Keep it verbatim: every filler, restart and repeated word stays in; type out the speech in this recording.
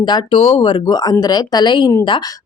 ಟೋವರೆಗೂ, ಅಂದರೆ ತಲೆಯಿಂದ.